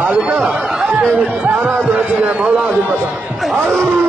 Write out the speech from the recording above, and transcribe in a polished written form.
مالڪ ڪنهن ناراض نه ٿجانء مولا جو قسم.